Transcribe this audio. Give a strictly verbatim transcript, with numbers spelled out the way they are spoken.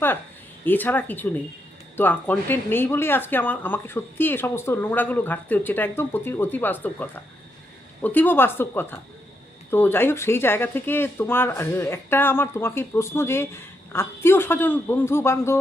এছাড়া কিছু নেই। তো কন্টেন্ট নেই বলেই আজকে আমার আমাকে সত্যি এই সমস্ত নোংরাগুলো ঘাঁটতে হচ্ছে। এটা একদম অতি অতি বাস্তব কথা, অতীব বাস্তব কথা। তো যাই হোক, সেই জায়গা থেকে তোমার একটা আমার তোমাকে প্রশ্ন যে আত্মীয় স্বজন, বন্ধু বান্ধব।